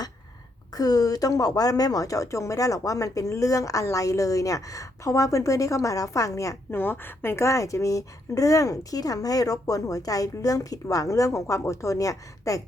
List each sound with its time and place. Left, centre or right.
0.7 s speech: left
6.7 s speech: left